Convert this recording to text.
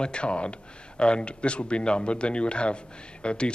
A card, and this would be numbered, then you would have a detailed.